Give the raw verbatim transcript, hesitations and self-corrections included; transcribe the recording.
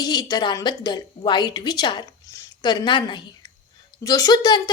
इतरांबद्दल वाईट विचार करणार नाही. जो शुद्ध.